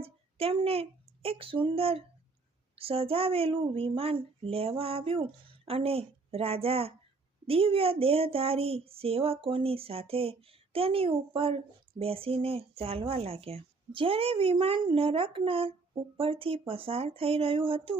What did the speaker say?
તેમને એક સુંદર સજાવેલું વિમાન લેવા આવ્યું અને રાજા દિવ્ય દેહધારી સેવકોની સાથે તેની ઉપર બેસીને ચાલવા લાગ્યા. જ્યારે વિમાન નરકના ઉપરથી પસાર થઈ રહ્યું હતું.